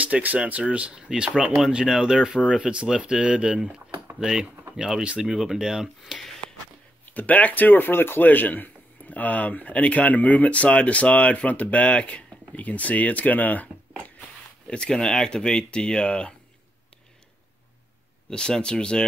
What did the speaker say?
Stick sensors. These front ones, you know, they're for if it's lifted and they, you know, obviously move up and down. The back two are for the collision. Any kind of movement side to side, front to back, you can see it's gonna activate the sensors there.